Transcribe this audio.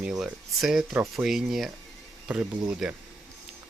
Це трофейні приблуди.